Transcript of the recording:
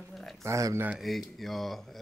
I have not ate, y'all.